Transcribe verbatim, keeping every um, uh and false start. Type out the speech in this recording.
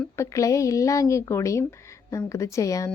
ഇപ്പോൾ ക്ലേ ഇല്ലെങ്കിൽ കൂടിയും നമുക്കിത് ചെയ്യാവുന്ന.